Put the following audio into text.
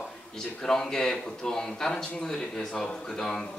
이제 그런 게 보통 다른 친구들에 비해서 그런.